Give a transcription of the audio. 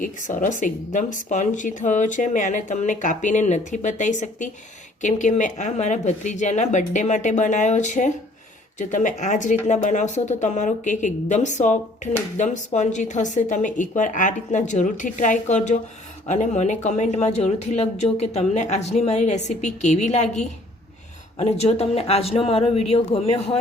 Cake સરસ એકદમ spongy થયો છે. મેં આને તમને કાપીને નથી બતાવી શકતી, કેમ કે મેં આ મારા ભત્રીજાના બર્થડે માટે બનાવ્યો છે. જો તમે આ જ રીતના બનાવશો તો તમારો કેક એકદમ સોફ્ટ અને એકદમ સ્પોન્જી થશે. તમે એકવાર આ રીતના જરૂરથી ટ્રાય કરજો અને મને કમેન્ટમાં જરૂરથી લખજો કે તમને આજની મારી રેસીપી કેવી લાગી. અને જો તમને આજનો મારો વિડીયો ગમ્યો હોય.